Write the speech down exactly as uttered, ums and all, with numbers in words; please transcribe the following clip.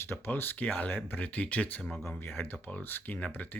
Do Polski, ale Brytyjczycy mogą wjechać do Polski. Na Brytyjczyków.